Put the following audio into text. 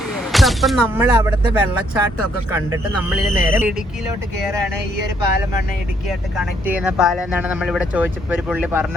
അപ്പം നമ്മൾ അവിടുത്തെ വെള്ളച്ചാട്ടമൊക്കെ കണ്ടിട്ട് നമ്മളിനി നേരെ ഇടുക്കിയിലോട്ട് കയറാണ്. ഈ ഒരു പാലമാണ് ഇടുക്കിയായിട്ട് കണക്ട് ചെയ്യുന്ന പാലം എന്നാണ് നമ്മളിവിടെ ചോദിച്ചപ്പോൾ ഒരു പുള്ളി പറഞ്ഞത്.